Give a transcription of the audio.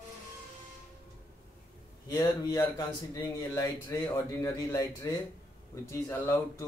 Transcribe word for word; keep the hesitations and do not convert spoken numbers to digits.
Here we are considering a light ray, ordinary light ray, which is allowed to